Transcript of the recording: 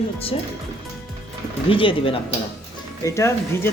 হচ্ছে ভিজিয়ে দিবেন আপনারা। এটা ভিজে।